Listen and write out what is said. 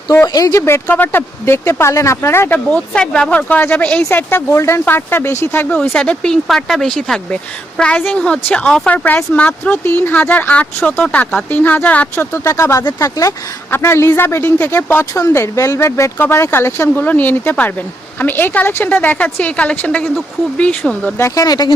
তো এই যে বেড কভারটা দেখতে পারলেন আপনারা, এটা বোথ সাইড ব্যবহার করা যাবে। এই সাইডটা গোল্ডেন পার্টটা বেশি থাকবে, ওই সাইডে পিঙ্ক পার্টটা বেশি থাকবে। প্রাইজিং হচ্ছে অফার প্রাইস মাত্র 3800 টাকা। 3800 টাকা বাজেট থাকলে আপনার লিজা বেডিং থেকে পছন্দের ভেলভেট বেড কভারের কালেকশনগুলো নিয়ে নিতে পারবেন। আমি এই কালেকশনটা দেখাচ্ছি, এই কালেকশনটা কিন্তু খুবই সুন্দর। দেখেন, এটা কিন্তু।